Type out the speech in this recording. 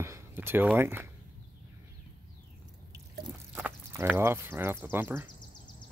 The tail light right off the bumper.